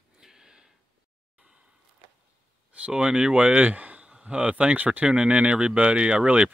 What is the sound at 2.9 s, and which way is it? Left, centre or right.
Speech, right.